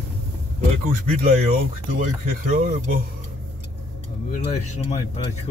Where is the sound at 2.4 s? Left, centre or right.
Right.